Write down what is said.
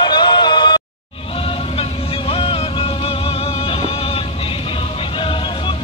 من سوانا.